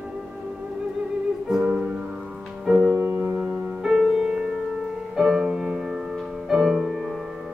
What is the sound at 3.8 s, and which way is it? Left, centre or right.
Music, centre.